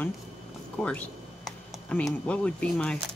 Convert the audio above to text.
Of course. I mean, what would be my